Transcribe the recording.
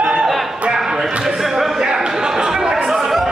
Yeah.